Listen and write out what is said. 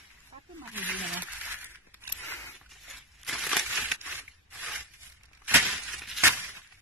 ป๊าด คือมัดดีๆ นะวะ